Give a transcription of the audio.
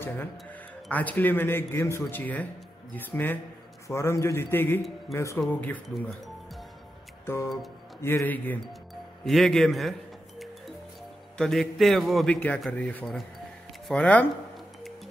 Channel. आज के लिए मैंने एक गेम सोची है जिसमें फॉरम जो जीतेगी मैं उसको वो गिफ्ट दूंगा। तो ये रही गेम, ये गेम है। तो देखते हैं वो अभी क्या कर रही है। फॉरम।